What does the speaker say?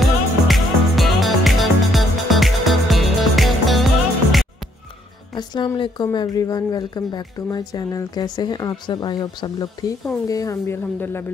अस्सलाम वालेकुम everyone, welcome back to my channel। कैसे हैं आप सब? I hope सब लोग ठीक होंगे। हम भी अल्हम्दुलिल्लाह।